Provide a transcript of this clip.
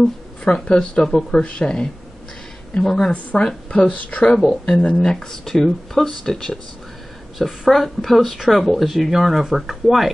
Front post double crochet, and we're going to front post treble in the next two post stitches. So front post treble is you yarn over twice.